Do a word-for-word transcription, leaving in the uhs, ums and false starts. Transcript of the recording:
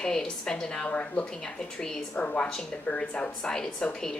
To spend an hour looking at the trees or watching the birds outside. It's okay to